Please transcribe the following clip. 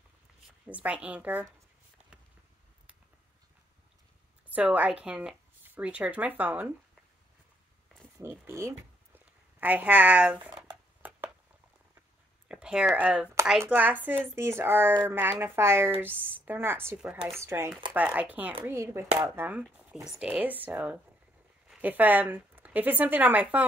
This is by Anker. So I can recharge my phone if need be. I have a pair of eyeglasses. These are magnifiers. They're not super high strength, but I can't read without them these days. So if it's something on my phone,